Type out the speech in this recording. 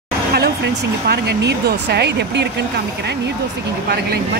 Hello friends, இங்கே பாருங்கள் நீர் தோசை. இது எப்படி இருக்குன்னு காமிக்கிறேன். நீர் தோசைக்கு இங்கே பாருங்களேன், இந்த மாதிரி.